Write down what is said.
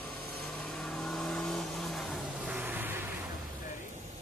64.